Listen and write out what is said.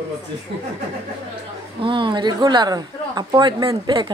Regular appointment pek.